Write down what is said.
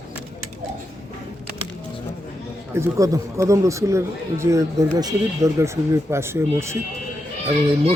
এই যে কদম রসুলের যে দরগা শরীফ, দরগা শরীফের পাশে মসজিদ এবং এই।